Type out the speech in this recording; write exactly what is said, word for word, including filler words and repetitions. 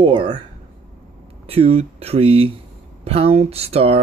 Four, two, three, pound star.